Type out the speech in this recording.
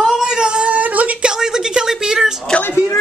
Oh my God! Look at Kelly! Look at Kelly Peters! Kelly Peters!